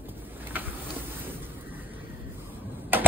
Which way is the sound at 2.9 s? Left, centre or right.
Centre.